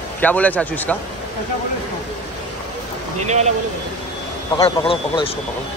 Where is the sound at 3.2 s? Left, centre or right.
Right.